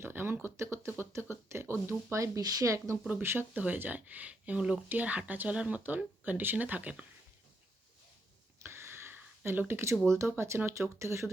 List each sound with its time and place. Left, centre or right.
0.0 s a sound: right
0.4 s speech: right
2.7 s speech: right
3.5 s speech: right
8.6 s a sound: right
10.1 s speech: right